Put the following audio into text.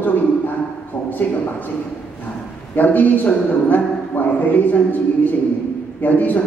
中意啊紅色嘅白色嘅啊。有啲信徒咧為佢犧牲自己嘅性命，有啲信。